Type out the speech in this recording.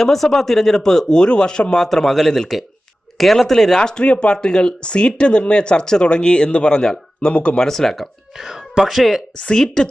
നിയമസഭാ തിരഞ്ഞെടുപ്പ് ഒരു വർഷം മാത്രം അകലെ നിൽക്കെ കേരളത്തിലെ രാഷ്ട്രീയ പാർട്ടികൾ സീറ്റ് നിർണയ ചർച്ച തുടങ്ങി എന്ന് പറഞ്ഞാൽ നമുക്ക് മനസ്സിലാക്കാം. പക്ഷേ സീറ്റ്